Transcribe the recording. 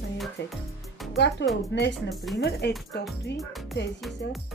На яйцето. Когато е от днес, например, ето то стои, тези са.